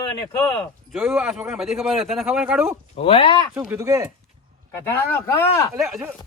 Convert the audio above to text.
અને ખ. જોયું, આ છોકરાને બધી ખબર હે. તને ખબર કાઢું? હવે. શું કીધું કે? કથાડાનો ખ. એટલે હજુ.